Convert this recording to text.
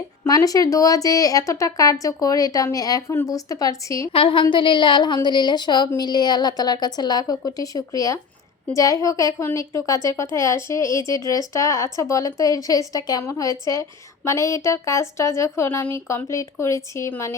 মানুষের দোয়া যে এতটা কার্যকর এটা আমি এখন বুঝতে পারছি। আলহামদুলিল্লাহ, আলহামদুলিল্লাহ, সব মিলিয়ে আল্লাহ তাআলার কাছে লাখো কোটি শুক্রিয়া। যাই হোক, এখন একটু কাজের কথায় আসি। এই যে ড্রেসটা, আচ্ছা বলেন তো এই ড্রেসটা কেমন হয়েছে? মানে এটার কাজটা যখন আমি কমপ্লিট করেছি, মানে।